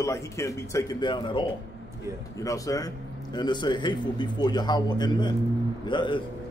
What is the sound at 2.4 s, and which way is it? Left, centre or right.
A man's voice, centre.